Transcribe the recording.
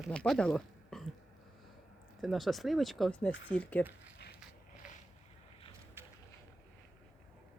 Нападало. Це наша сливочка ось настільки.